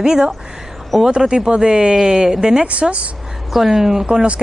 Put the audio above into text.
Debido u otro tipo de nexos con los que.